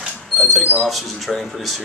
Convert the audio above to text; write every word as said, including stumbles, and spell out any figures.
I take my off-season training pretty seriously.